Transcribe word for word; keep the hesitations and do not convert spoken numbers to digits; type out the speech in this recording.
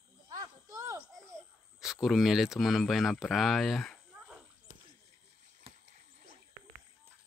Os curumim ali tomando banho na praia.